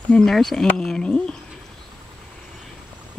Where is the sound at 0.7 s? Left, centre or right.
Centre.